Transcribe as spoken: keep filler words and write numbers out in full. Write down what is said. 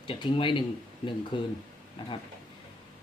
จะทิ้งไว้หนึ่งหนึ่งคืนนะครับ